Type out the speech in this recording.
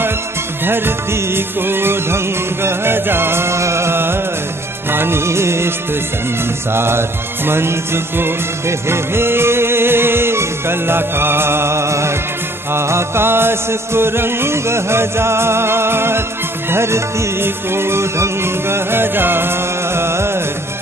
धरतीको ढङ्ग हजार, मानिस संसार मञ्चको हे हे हे कलाकार। आकाशको रङ्ग हजार, धरतीको ढङ्ग हजार।